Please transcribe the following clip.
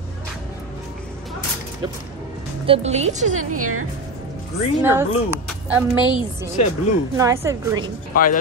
Yep. The bleach is in here. Green or blue? Smells amazing. You said blue. No, I said green. All right,